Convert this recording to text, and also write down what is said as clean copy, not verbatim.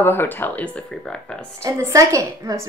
of a hotel is the free breakfast. And the second most